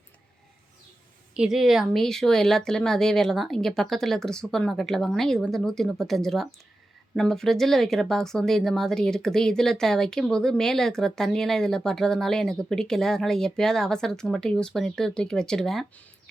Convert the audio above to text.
இது மீஷோ எல்லாத்துலேயுமே அதே வேலை தான். இங்கே பக்கத்தில் இருக்கிற சூப்பர் மார்க்கெட்டில் வாங்கினேன். இது வந்து 135 ரூபா. நம்ம ஃப்ரிட்ஜில் வைக்கிற பாக்ஸ் வந்து இந்த மாதிரி இருக்குது. இதில் வைக்கும்போது மேலே இருக்கிற தண்ணியெல்லாம் இதில் படுறதுனால எனக்கு பிடிக்கல. அதனால் எப்போயாவது அவசரத்துக்கு மட்டும் யூஸ் பண்ணிவிட்டு தூக்கி வச்சுடுவேன்.